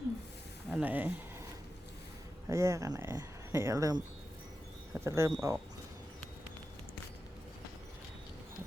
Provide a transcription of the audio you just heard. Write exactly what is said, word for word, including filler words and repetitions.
อันไหน แยกอันไหนนี่เริ่ม ก็จะเริ่มออก